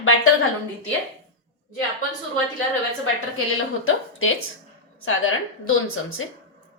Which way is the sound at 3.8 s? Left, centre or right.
Left.